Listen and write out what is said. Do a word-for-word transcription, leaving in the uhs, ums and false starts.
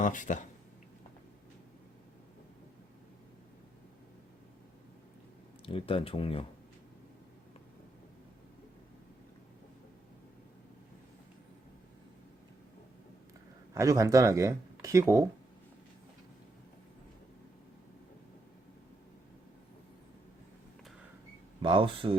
합시다. 일단 종료. 아주 간단하게 키고 마우스.